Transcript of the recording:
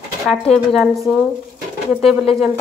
କାଠେ ବି ରାନ୍ଧସିଁ, ଯେତେବେଲେ ଯେନ୍ତା।